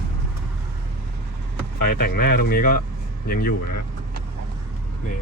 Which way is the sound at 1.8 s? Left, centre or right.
Left.